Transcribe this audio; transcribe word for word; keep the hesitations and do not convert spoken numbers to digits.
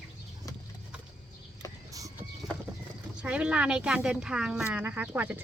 ใช้เวลาในการเดินทางมานะคะ กว่าจะ